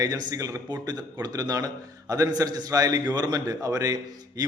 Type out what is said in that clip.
ഏജൻസികൾ റിപ്പോർട്ട് കൊടുത്തിരുന്നതാണ്. അതനുസരിച്ച് Israeli government അവരെ ഈ